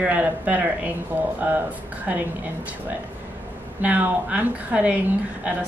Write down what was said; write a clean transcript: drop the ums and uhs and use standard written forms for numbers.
You're at a better angle of cutting into it. Now I'm cutting at a